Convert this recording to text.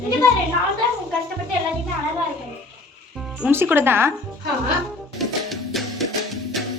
இங்க பாரு, நான் தான் கஷ்டப்பட்டு எல்லாத்தையுமே அழகா இருக்கேன். உம்சி கூட தான். ஆ.